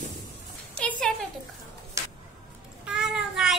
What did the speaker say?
इसे भी दिखाओ। Hello guys.